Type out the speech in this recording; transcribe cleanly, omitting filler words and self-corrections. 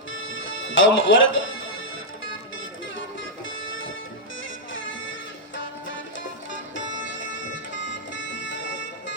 अहो, वरद.